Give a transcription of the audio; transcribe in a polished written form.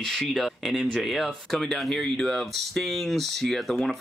Shida, and MJF. Coming down here, you do have Stings. You got the 1 of